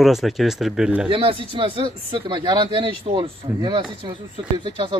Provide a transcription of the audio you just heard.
Ko'rasizlar, kelishtirib beriladi. Yemasi ichmasa usta, man garantiyani eshitib olishsin. Yemasi ichmasa usta tepsa kasal.